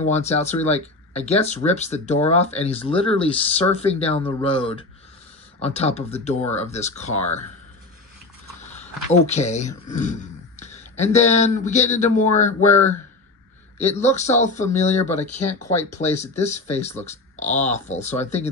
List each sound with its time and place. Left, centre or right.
0.0 s speech: centre
8.6 s speech: centre